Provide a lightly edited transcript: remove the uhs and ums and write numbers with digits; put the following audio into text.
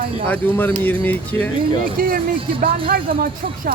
Hadi umarım 22. 22 22 ben her zaman çok şanslıyım.